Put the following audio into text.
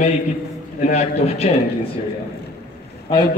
Make it an act of change in Syria. I would